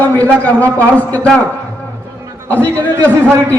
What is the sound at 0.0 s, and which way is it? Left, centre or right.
Speech, left.